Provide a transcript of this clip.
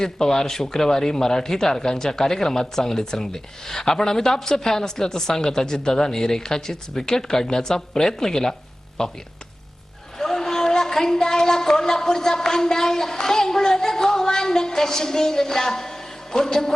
अजित पवार शुक्रवारी मराठी तारकांच्या कार्यक्रमात चांगलेच रंगले. आपण अमिताभचे फॅन असल्याचं सांगत अजितदादांनी रेखाचीच विकेट काढण्याचा प्रयत्न केला. पाहूयात. लोणावळा, खंडाळा, कोल्हापूरचा पन्हाळा, बेंगलोर, गोवा न काश्मीरला कुठं.